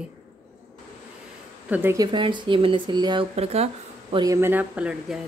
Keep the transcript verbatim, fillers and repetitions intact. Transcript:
तो देखिए फ्रेंड्स, ये मैंने सिल लिया है ऊपर का और ये मैंने अब पलट दिया है।